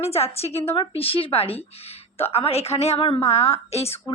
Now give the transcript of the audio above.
আমি যাচ্ছি কিন্তু আমার পিসির বাড়ি। তো আমার এখানে আমার মা এই স্কুল।